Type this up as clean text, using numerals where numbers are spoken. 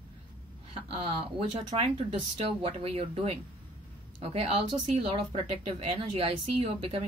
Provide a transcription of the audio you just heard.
which are trying to disturb whatever you're doing. Okay, I also see a lot of protective energy. I see you're becoming